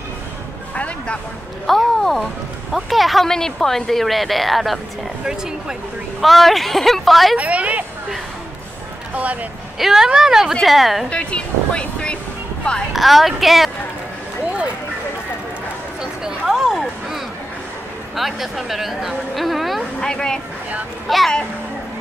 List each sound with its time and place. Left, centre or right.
0.7 s a sound: left
1.7 s speech: centre
5.2 s speech: centre
6.2 s speech: centre
7.3 s a woman's voice: right
9.1 s a woman's voice: right
9.8 s speech: centre
11.1 s speech: centre
12.9 s speech: centre
16.0 s a sound: centre
18.1 s a woman's voice: centre
20.0 s speech: centre